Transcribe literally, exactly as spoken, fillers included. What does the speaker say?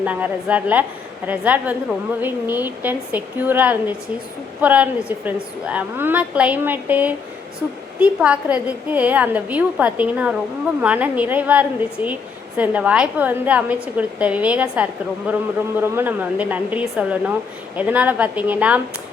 இருந்தாங்க ரெசார்ட்டில். ரெசார்ட் வந்து ரொம்பவே நீட் அண்ட் செக்யூராக இருந்துச்சு. சூப்பராக இருந்துச்சு ஃப்ரெண்ட்ஸ். செம்ம கிளைமேட்டு, சுற்றி பார்க்குறதுக்கு அந்த வியூ பார்த்தீங்கன்னா ரொம்ப மன நிறைவாக இருந்துச்சு. ஸோ இந்த வாய்ப்பை வந்து அமைச்சு கொடுத்த விவேகா சாருக்கு ரொம்ப ரொம்ப ரொம்ப ரொம்ப நம்ம வந்து நன்றி சொல்லணும். எதனால் பார்த்தீங்கன்னா.